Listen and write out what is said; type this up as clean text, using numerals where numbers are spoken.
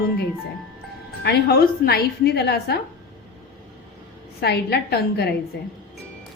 घ्यायचं आहे आणि हळूच नाईफनी त्याला असा साईडला टर्न करायचं आहे.